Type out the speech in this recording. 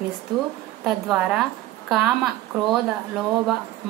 ఇస్తూ తద్వారా కామ, క్రోధ, లోభ,